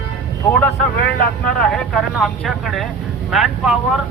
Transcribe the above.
थोडासा वेळ लागणार आहे, कारण आमच्याकडे मॅन पॉवर.